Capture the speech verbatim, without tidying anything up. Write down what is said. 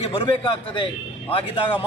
ಬರಬೇಕಾಗ್ತದೆ. ಆಗಿದ್ದಾಗ.